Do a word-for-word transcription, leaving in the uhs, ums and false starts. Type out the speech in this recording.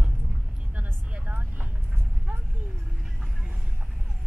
You're gonna see a doggy.